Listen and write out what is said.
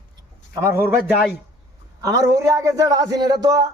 আমার হোর ভাই যাই, আমার হরি আগে যেটা আছেন এটা তো।